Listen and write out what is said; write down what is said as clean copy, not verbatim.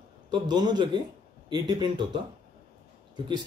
तो अब दोनों जगह 80 प्रिंट होता, क्योंकि।